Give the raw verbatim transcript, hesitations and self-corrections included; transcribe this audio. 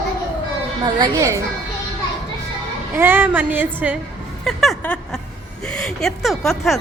ভাল লাগে? হ্যাঁ, মানিয়েছে। এত কথা।